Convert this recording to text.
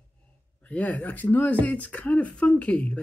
Yeah, actually, no, it's kind of funky.